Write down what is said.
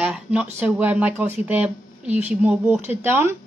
Not so like obviously they're usually more watered down.